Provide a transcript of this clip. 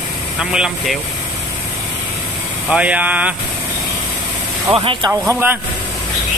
55 triệu. Rồi hai cầu không ta?